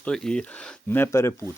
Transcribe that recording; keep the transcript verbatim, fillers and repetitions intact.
І не перепутати.